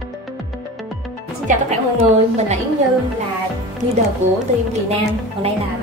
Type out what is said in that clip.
Xin chào tất cả mọi người, mình là Yến Như, là leader của team Kỳ Nam. Còn đây là